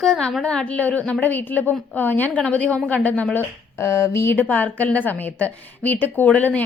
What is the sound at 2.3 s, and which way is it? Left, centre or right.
A woman's voice, left.